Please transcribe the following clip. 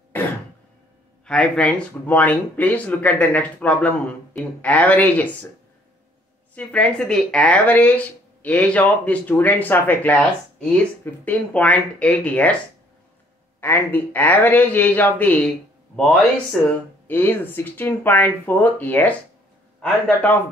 Hi friends, good morning. Please look at the next problem in averages. See friends, the average age of the students of a class is 15.8 years and the average age of the boys is 16.4 years and that of